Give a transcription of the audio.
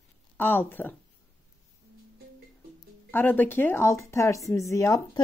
6. Aradaki 6 tersimizi yaptık.